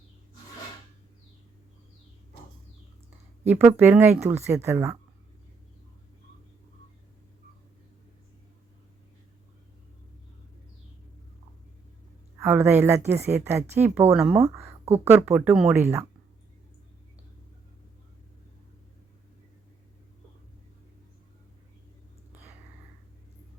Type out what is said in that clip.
இப்போ பெருங்காயத்தூள் சேர்த்துடலாம். அவ்வளோதான், எல்லாத்தையும் சேர்த்தாச்சு. இப்போது நம்ம குக்கர் போட்டு மூடிடலாம்.